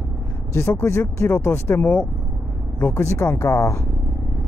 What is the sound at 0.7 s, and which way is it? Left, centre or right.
Speech, left.